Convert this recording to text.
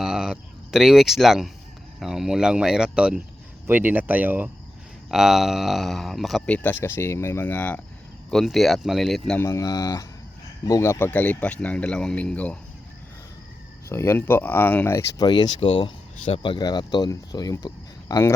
3 weeks lang mulang mairaton, pwede na tayo makapitas kasi may mga konti at maliliit na mga bunga pagkalipas ng 2 linggo. So yun po ang na-experience ko sa pagraraton. So yun po ang.